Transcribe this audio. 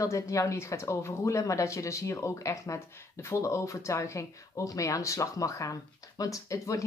Dat dit jou niet gaat overroelen, maar dat je dus hier ook echt met de volle overtuiging ook mee aan de slag mag gaan. Want het wordt